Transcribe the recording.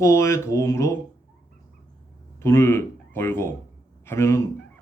거의 도움으로 돈을 벌고 하면은.